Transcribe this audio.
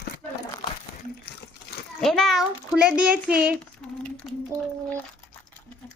এ নাও, খুলে দিয়েছি।